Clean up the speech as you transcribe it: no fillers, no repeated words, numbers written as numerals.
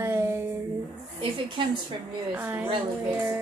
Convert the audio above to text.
If it comes from you, it's I'm really big.